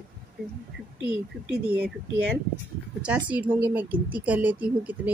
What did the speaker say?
50 दिए हैं, 50 N 50 seed होंगे। मैं गिनती कर लेती हूँ कितने।